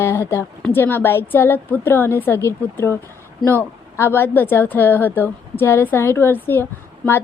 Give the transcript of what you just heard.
હતા, જેમાં બાઇક ચાલક, પુત્ર અને સગીર પુત્રનો આબાદ બચાવ થયો હતો, જ્યારે 60 વર્ષીય માતા.